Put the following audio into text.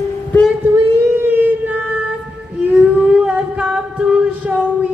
Between us, you have come to show.